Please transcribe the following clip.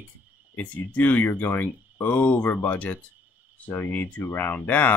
If you do, you're going over budget, so you need to round down.